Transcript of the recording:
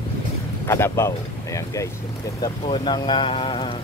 Kalabaw. Ayan guys, ang ganda po ng